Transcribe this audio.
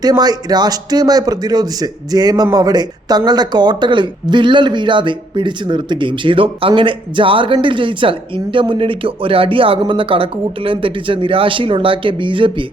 കൃത്യമായി രാഷ്ട്രീയമായി പ്രതിരോധിച്ച് JMM അവിടെ തങ്ങളുടെ കോട്ടകളിൽ വിള്ളൽ വീഴാതെ പിടിച്ചു നിർത്തുകയും ചെയ്തു. അങ്ങനെ ജാർഖണ്ഡിൽ ജയിച്ചാൽ ഇന്ത്യ മുന്നണിക്ക് ഒരടിയാകുമെന്ന കണക്കുകൂട്ടലും തെറ്റിച്ച് നിരാശയിലുണ്ടാക്കിയ BJP.